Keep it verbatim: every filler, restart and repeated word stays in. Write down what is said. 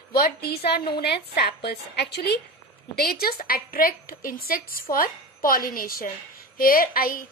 What these are known as sepals. Actually, they just attract insects for pollination. Here I